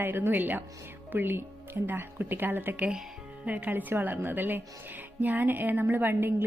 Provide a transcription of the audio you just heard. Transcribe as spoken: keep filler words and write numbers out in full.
ആയിരുന്നു എല്ലാം പുള്ളി എന്താ കുട്ടിക്കാലത്തൊക്കെ കളിച്ച് വളർന്നതല്ലേ. ഞാൻ നമ്മൾ പണ്ട് ഇംഗ്ലീഷ്.